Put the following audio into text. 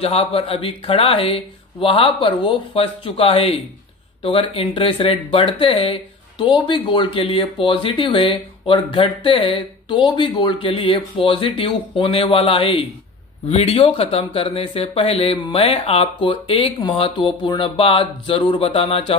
जहां पर अभी खड़ा है वहां पर वो फंस चुका है। तो अगर इंटरेस्ट रेट बढ़ते हैं तो भी गोल्ड के लिए पॉजिटिव है और घटते हैं तो भी गोल्ड के लिए पॉजिटिव होने वाला है। वीडियो खत्म करने से पहले मैं आपको एक महत्वपूर्ण बात जरूर बताना चाहूंगा।